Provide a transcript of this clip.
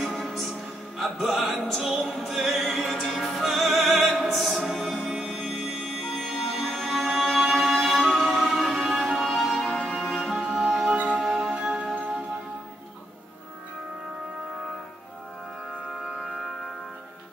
Abandon their defenses.